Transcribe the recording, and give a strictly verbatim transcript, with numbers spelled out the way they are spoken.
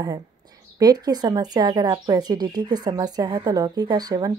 है। पेट की समस्या, अगर आपको एसिडिटी की समस्या है तो लौकी का सेवन।